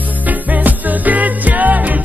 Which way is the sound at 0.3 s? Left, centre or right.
Right.